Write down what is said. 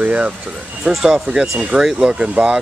We have today. First off, we got some great looking box.